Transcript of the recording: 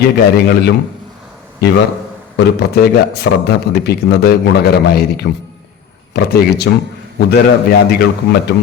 കാര്യങ്ങളിലും ഇവർ ഒരു പ്രത്യേക ശ്രദ്ധ പതിപ്പിക്കുന്നത് ഗുണകരമായിരിക്കും. പ്രത്യേകിച്ചും ഉദരവ്യാധികൾക്കും മറ്റും.